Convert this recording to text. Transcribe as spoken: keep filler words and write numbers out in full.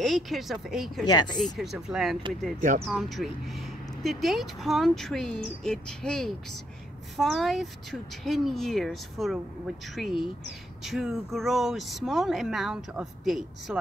Acres of acres Yes. of acres of land with the Yep. palm tree. The date palm tree, it takes five to ten years for a, a tree to grow a small amount of dates.